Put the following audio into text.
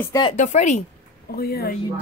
It's the Freddy. Oh yeah, you.